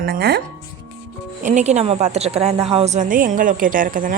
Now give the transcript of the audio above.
பண்ணுங்கள். இன்றைக்கி நம்ம பார்த்துட்ருக்கிற இந்த ஹவுஸ் வந்து எங்கே லொக்கேட்டாக இருக்குதுன்னா,